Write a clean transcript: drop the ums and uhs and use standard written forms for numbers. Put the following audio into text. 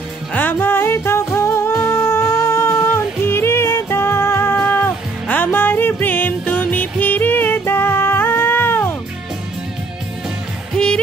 আমায় তখন। ফিরিয়ে দাও আমার প্রেম, তুমি ফিরিয়ে দাও।